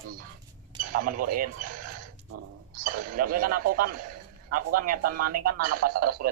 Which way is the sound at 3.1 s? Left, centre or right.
Right.